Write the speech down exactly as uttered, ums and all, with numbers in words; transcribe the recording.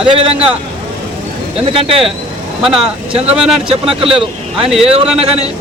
అదేవిధంగా ఎందుకంటే మన చంద్రబాబు నాయుడు చెప్పనక్కర్లేదు, ఆయన ఎవరైనా కానీ.